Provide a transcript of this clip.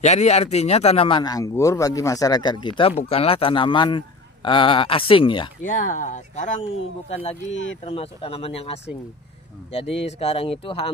Jadi artinya tanaman anggur bagi masyarakat kita bukanlah tanaman asing ya? Ya, sekarang bukan lagi termasuk tanaman yang asing. Jadi sekarang itu.